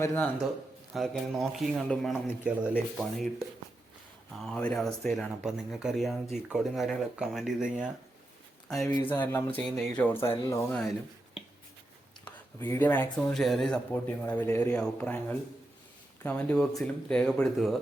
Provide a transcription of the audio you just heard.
വരുന്ന എന്തോ അതൊക്കെ നോക്കിയും കണ്ടും വേണം നിൽക്കാറുള്ളത്, അല്ലേ പണി കിട്ടും ആ ഒരു അവസ്ഥയിലാണ്. അപ്പം നിങ്ങൾക്കറിയാവുന്ന ചീറ്റ് കോഡും കാര്യങ്ങളൊക്കെ കമൻറ്റ് ചെയ്ത് കഴിഞ്ഞാൽ ആ വീഡിയോസും കാര്യങ്ങളും നമ്മൾ ചെയ്യുന്ന ഈ ഷോർട്സ് ആയാലും ലോങ് ആയാലും video maximum share ചെയ്ത് സപ്പോർട്ട് ചെയ്യും. കൂടെ വിലയേറിയ അഭിപ്രായങ്ങൾ കമൻറ്റ് ബോക്സിലും രേഖപ്പെടുത്തുക.